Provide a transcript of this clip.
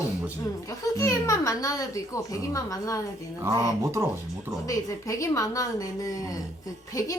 온 거지. 그러니까 흑인만 만나는 애도 있고 백인만 만나는 애도 있는데. 아, 못 돌아오지, 못 돌아와. 근데 이제 백인 만나는 애는 그 백인.